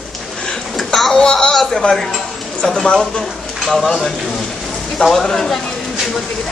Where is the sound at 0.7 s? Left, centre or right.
Centre.